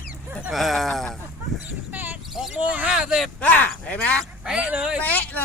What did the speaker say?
เออ 6:50 น่ะเห็นไหม เป๊ะเลย เป๊ะเล